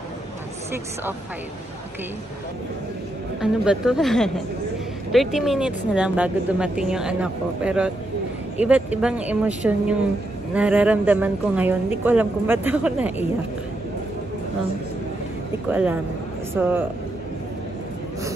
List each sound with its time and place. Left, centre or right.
3.3 s speech: centre
15.7 s speech: centre